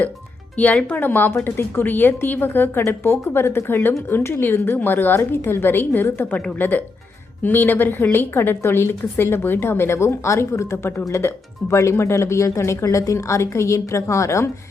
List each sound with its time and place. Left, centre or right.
0.5 s a woman's voice: centre; by 14.5 s left